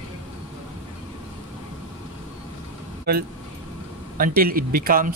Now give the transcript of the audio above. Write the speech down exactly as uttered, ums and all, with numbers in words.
Until it becomes.